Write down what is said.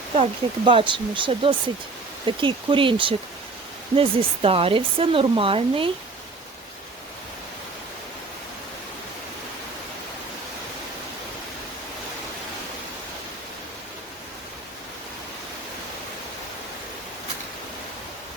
Так, як бачимо, ще досить такий корінчик не зістарився, нормальний.